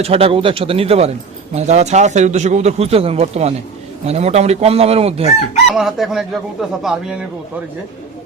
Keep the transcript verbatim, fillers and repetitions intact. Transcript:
ছয়টা কবুতর একসাথে নিতে পারেন, মানে যারা ছাড়াছাড়ির উদ্দেশ্যে কবুতর খুঁজতেছেন বর্তমানে, মানে মোটামুটি কম দামের মধ্যে আর কি। আমার হাতে এখন এক জোড়া কবুতর আছে, আপনার আর্মি লাইনের কবুতর, এই যে।